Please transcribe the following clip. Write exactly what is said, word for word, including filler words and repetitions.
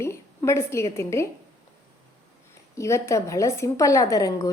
ಬಡಿಸ್ಲಿಕತ್ತೀನಿ ರೀ. ಇವತ್ತು ಬಹಳ ಸಿಂಪಲ್ ಆದ ರಂಗೋಲಿ.